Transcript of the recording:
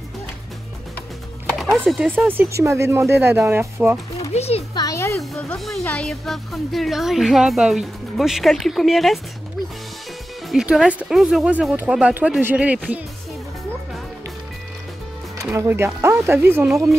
Ah, c'était ça aussi que tu m'avais demandé la dernière fois. Et en plus, j'ai parié avec papa quand j'arrivais pas à prendre de l'eau. Ah bah oui. Bon, je calcule combien il reste? Oui. Il te reste 11,03 €. Bah, à toi de gérer les prix. C'est beaucoup ou pas? Ah, regarde. Ah, t'as vu, ils en ont remis.